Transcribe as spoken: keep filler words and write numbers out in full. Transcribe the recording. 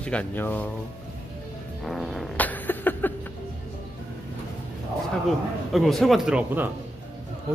시간 안녕. 사고, 아이고, 새우한테 들어갔구나.